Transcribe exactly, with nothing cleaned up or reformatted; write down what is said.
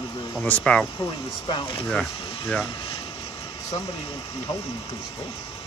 On the spout. Pouring the spout of the Yeah, crucible. yeah. Somebody ought to be holding the crucible.